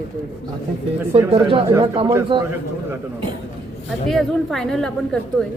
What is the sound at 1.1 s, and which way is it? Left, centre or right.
A man's voice, right.